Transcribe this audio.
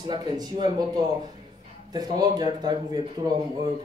Nakręciłem, bo to technologia, tak jak mówię, którą